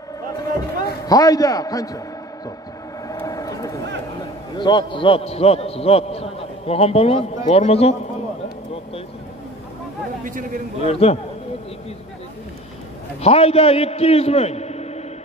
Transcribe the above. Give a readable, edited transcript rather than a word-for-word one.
Hayda, qancha? Zot. Zot, zot, zot, zot. Vohon polvon, bormi zot? Zot yerda. Hayda 200 ming.